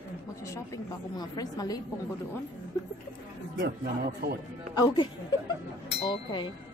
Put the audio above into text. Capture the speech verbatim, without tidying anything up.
Magsha-shopping pa ako, mga friends. Malipong ko doon. There, non-alcoholic. Okay. Okay.